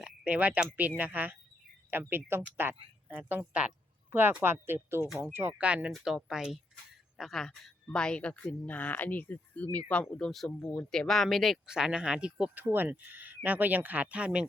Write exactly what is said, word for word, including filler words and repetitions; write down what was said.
แต่ว่าจำเป็นนะคะ จำเป็นต้องตัดนะต้องตัดเพื่อความเติบโตของช่อก้านนั้นต่อไป นะคะ ใบก็ขึ้นหนา อันนี้คือคือมีความอุดมสมบูรณ์ แต่ว่าไม่ได้สารอาหารที่ครบถ้วนนะก็ยังขาดธาตุแมง